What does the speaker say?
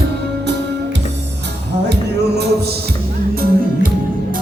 하염없이.